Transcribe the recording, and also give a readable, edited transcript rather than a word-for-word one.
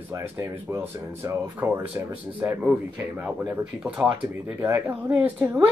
His last name is Wilson, so of course, ever since that movie came out, whenever people talk to me, they'd be like, "Oh, Mr.